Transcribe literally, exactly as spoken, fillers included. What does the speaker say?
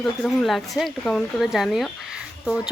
তো কীরকম লাগছে একটু কমেন্ট করে জানিও। তো।